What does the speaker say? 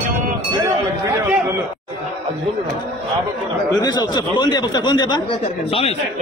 ఒకసారి ఫోన్ చేయబా, ఒకసారి ఫోన్ చేయబా స్వామి.